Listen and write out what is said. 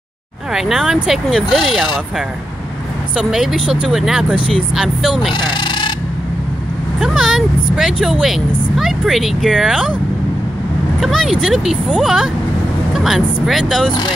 All right, now I'm taking a video of her. So maybe she'll do it now because I'm filming her. Come on, spread your wings. Hi, pretty girl. Come on, you did it before. Come on, spread those wings.